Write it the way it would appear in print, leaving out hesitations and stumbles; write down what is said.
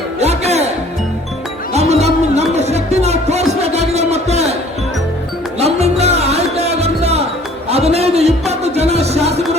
ಯಾಕೆ ನಮ್ಮ ನಮ್ಮ ನಮ್ಮ ಶಕ್ತಿ ನಾವು ತೋರಿಸಬೇಕಾಗಿದೆ. ಮತ್ತೆ ನಮ್ಮಿಂದ ಆಯ್ಕೆ ಆದಂತ 15-20 ಜನ ಶಾಸಕರು.